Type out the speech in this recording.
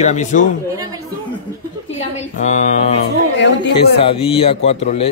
Tiramisú. Ah, quesadilla, 4 leches.